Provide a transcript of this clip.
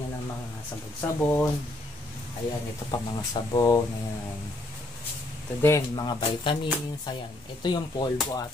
Ng mga sabon-sabon. Ayan, ito pa mga sabon. Ayan. Ito din, mga vitamins. Ayan. Ito yung polvo.